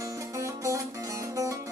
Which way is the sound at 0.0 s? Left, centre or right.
Right.